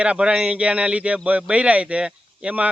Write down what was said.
ભરાઈ ગયાના લીધે બૈરાય છે એમાં.